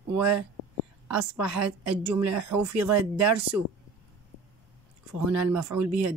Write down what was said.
وأصبحت الجملة حفظ الدرس، فهنا المفعول به.